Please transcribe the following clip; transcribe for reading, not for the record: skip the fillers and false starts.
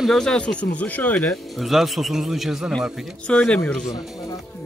Şimdi özel sosumuzu şöyle Özel sosunuzun içerisinde ne var peki? Söylemiyoruz onu.